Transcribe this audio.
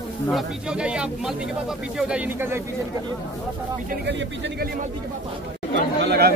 थोड़ा पीछे हो जाइए आप, मालती के पापा पीछे हो जाइए, निकल जाइए, पीछे निकलिए, पीछे निकलिए, पीछे निकलिए मालती के पापा।